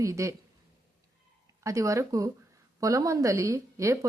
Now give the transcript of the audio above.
ఇదే. అది వరకు పొలమందలి ఏ.